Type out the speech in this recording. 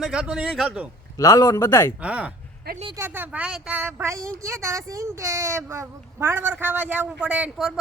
ખાતો ને એ ખાતો. લાલો ને બધાય. હા. એટલે કહેતા ભાઈ, તા ભાઈ એમ કે તારા સિંહ કે ભાણવડ ખાવા જવું પડે ને.